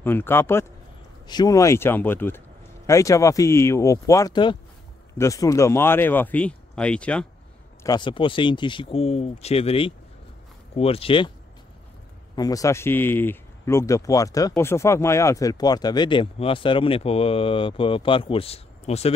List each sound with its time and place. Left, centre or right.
0.0 s speech: centre
7.8 s speech: centre
12.4 s speech: centre